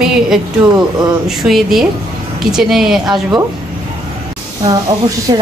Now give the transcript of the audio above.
আমি একটু শুয়ে দিয়ে কিচেনে আসবো। অবশেষে।